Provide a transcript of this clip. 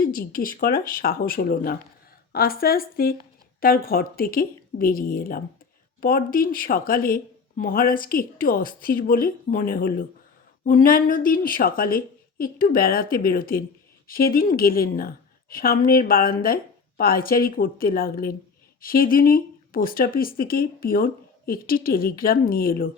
জিজ্ঞেস করার সাহস হলো না। আস্তে আস্তে তার ঘর থেকে বেরিয়ে এলাম। পরদিন সকালে মহারাজকে একটু অস্থির বলে মনে হলো। অন্যান্য দিন সকালে একটু বেড়াতে বেরোতেন, সেদিন গেলেন না। সামনের বারান্দায় পায়চারি করতে লাগলেন। সেদিনই পোস্ট অফিস থেকে পিয়ন একটি টেলিগ্রাম নিয়ে এলো।